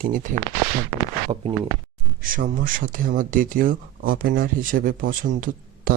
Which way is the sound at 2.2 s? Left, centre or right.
Right.